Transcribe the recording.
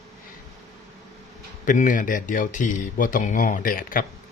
เป็นเนื้อแดดเดียวที่บ่ต้องง้อแดดครับ